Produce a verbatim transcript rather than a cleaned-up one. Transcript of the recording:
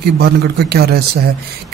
कि बारनगढ़ का क्या रहस्य है।